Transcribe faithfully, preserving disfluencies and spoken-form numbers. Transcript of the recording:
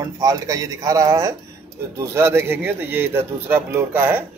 Fault का ये दिखा रहा है। तो दूसरा देखेंगे तो ये इधर दूसरा ब्लोअर का है।